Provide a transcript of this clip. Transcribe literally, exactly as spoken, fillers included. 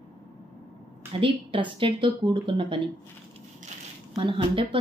అది ట్రస్టెడ్తో కూడుకున్న పని. మనం హండ్రెడ్.